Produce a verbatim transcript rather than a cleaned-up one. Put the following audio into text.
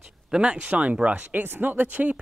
The Maxshine brush, it's not the cheapest.